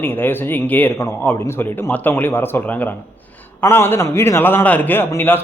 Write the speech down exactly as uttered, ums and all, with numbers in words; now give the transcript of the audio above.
நீங்கள் தயவு செஞ்சு இங்கேயே இருக்கணும் அப்படின்னு சொல்லிட்டு மற்றவங்களையும் வர சொல்கிறாங்கிறாங்க. ஆனால் வந்து நம்ம வீடு நல்லா தானடா இருக்குது அப்படின்னு.